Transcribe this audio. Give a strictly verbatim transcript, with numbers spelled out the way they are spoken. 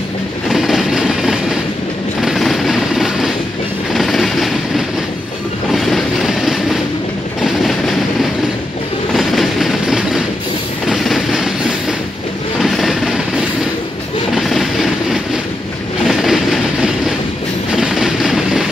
(no speech)